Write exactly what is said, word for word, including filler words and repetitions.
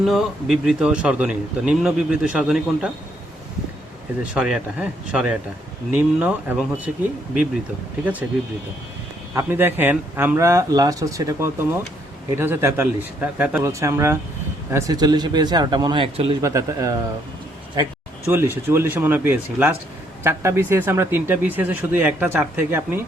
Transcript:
বিবৃত স্বরধ্বনি। তো নিম্ন বিবৃত স্বরধ্বনি কোনটা? এই যে সরিয়াটা, হ্যাঁ, সরিয়াটা নিম্ন এবং হচ্ছে কি বিবৃত, ঠিক আছে, বিবৃত। আপনি দেখেন আমরা লাস্ট হচ্ছে এটা কততম, এটা হচ্ছে তেতাল্লিশ, তেতাল্লিশ হচ্ছে আমরা ছেচল্লিশে পেয়েছি, আর ওটা মনে হয় একচল্লিশ বা এক চুয়াল্লিশে, চুয়াল্লিশে মনে হয় পেয়েছি। লাস্ট চারটা বিসিএস আমরা তিনটা বিসিএস শুধু একটা চার থেকে আপনি।